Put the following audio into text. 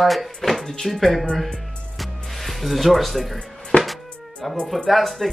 All right, the tree paper is a Jordan sticker. I'm gonna put that sticker.